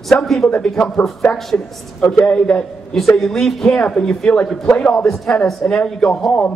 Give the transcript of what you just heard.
Some people that become perfectionists, okay, that you say you leave camp and you feel like you played all this tennis and now you go home.